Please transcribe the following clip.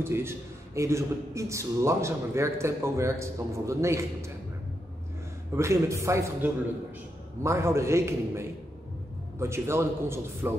Is en je dus op een iets langzamer werktempo werkt dan bijvoorbeeld een 9 minuten AMRAP. We beginnen met 50 dubbele unders, maar hou er rekening mee dat je wel in een constante flow